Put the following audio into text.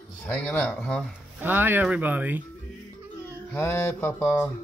Just hanging out, huh? Hi, everybody. Hi, Papa.